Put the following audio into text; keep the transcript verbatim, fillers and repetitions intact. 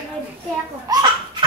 Kaya ako.